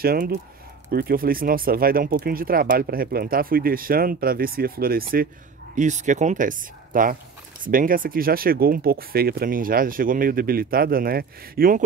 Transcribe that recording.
Porque eu falei assim, nossa, vai dar um pouquinho de trabalho para replantar. Fui deixando para ver se ia florescer. Isso que acontece, tá? Se bem que essa aqui já chegou um pouco feia para mim, já chegou meio debilitada, né? E uma